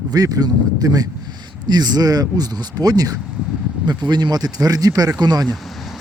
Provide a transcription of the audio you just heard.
Виплюнутими із уст Господніх, ми повинні мати тверді переконання.